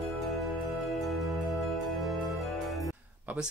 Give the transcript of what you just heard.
M ap.